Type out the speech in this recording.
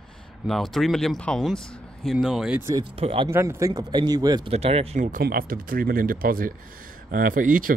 Now, £3 million, you know, it's. I'm trying to think of any words, but the direction will come after the 3 million deposit for each of.